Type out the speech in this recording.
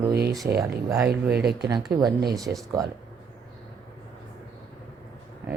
వేసేయాలి. ఆయిల్ వేడెక్కినాక ఇవన్నీ వేసేసుకోవాలి.